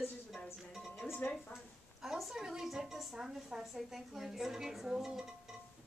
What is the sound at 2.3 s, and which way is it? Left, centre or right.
A woman's voice, centre.